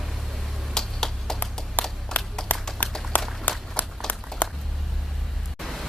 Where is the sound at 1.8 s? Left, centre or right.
Left.